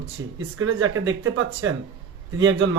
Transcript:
স্ক্রিনে যাকে দেখতে পাচ্ছেন তিনি একজন।